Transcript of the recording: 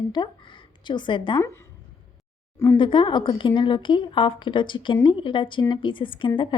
ఏంటో చూసేద్దాం. ముందుగా ఒక గిన్నెలోకి హాఫ్ కిలో చికెన్ని ఇలా చిన్న పీసెస్ కింద.